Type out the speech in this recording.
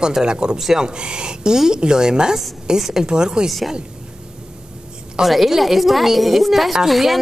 Contra la corrupción. Y lo demás es el Poder Judicial. Ahora, él está estudiando.